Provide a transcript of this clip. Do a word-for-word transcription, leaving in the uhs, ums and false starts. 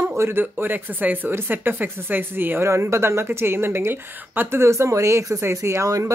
ഒരു ഒരു എക്സസൈസ്, ഒരു set of exercise ചെയ്യുക. ഒരു ഒൻപതെണ്ണമൊക്കെ ചെയ്യുന്നുണ്ടെങ്കിൽ പത്ത് ദിവസം ഒരേ എക്സസൈസ് ചെയ്യുക. ഒൻപത്.